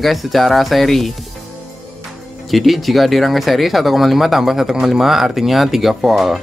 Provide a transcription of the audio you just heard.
Secara seri. Jadi jika dirangkai seri 1,5 tambah 1,5 artinya 3 volt.